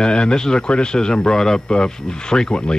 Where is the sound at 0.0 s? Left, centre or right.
Left.